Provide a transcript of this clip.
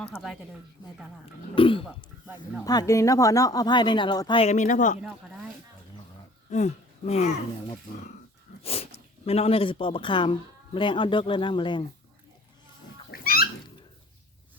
เข้าไปก็เลยในตลาดมันบอกว่าอยู่นอก ผักอยู่นี่เนาะพ่อเนาะเอาไผ่ในน่ะเราไผ่ก็มีนะพ่อ อยู่นอกก็ได้ อืมแม่น แยงมาปู แม่น้องเนี่ยก็สิปอกบักขามแมลงเอาเด็กเลยนะแมลง